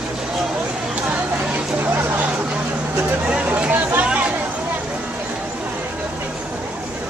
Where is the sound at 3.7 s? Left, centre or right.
Right.